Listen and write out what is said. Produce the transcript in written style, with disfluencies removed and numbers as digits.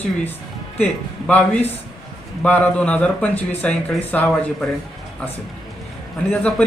25 ते 22/12/2025 सायंकाळी 6 वाजेपर्यंत असेल आणि त्याचा.